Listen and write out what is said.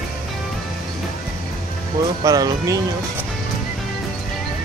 Juegos para los niños.